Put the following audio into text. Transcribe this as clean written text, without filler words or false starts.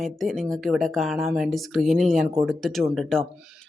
നിങ്ങൾക്കിവിടെ കാണാൻ വേണ്ടി സ്ക്രീനിൽ ഞാൻ കൊടുത്തിട്ടുണ്ട് കേട്ടോ.